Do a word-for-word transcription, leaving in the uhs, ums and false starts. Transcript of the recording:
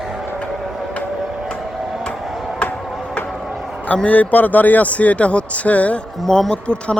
আমি এই পার দাঁড়িয়ে আছি, এটা হচ্ছে মোহাম্মদপুর থানা।